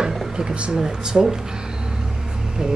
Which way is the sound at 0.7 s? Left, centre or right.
Centre.